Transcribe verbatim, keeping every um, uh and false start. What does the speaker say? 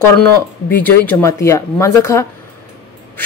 Karna Bijoy Jamatia manjakha.